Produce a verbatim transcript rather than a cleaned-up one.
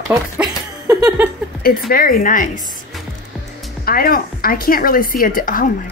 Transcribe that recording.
Oh. It's very nice. I don't, I can't really see a, oh my.